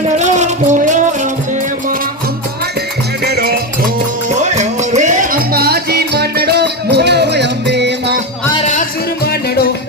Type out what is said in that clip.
મનડો મોયો અંબે માં. હે અંબાજી મનડો મોયો અંબે માં, આરાસુર મનડો.